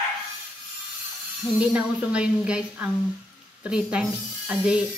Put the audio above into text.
Hindi na uso ngayon guys ang 3 times a day.